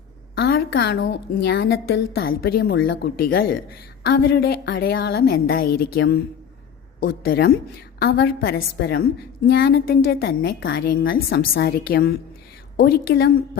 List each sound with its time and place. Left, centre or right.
0.3 s a woman's voice: left
7.0 s a woman's voice: left